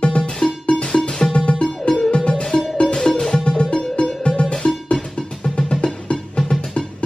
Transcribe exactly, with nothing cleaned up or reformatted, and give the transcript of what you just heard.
(no speech)